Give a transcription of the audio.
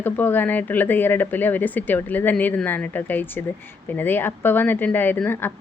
പോകാനായിട്ടുള്ള തയ്യാറെടുപ്പിൽ അവർ sit ഔട്ടിൽ തന്നെ ഇരുന്നാണ് കേട്ടോ കഴിച്ചത്. പിന്നെ അതേ അപ്പ വന്നിട്ടുണ്ടായിരുന്നു.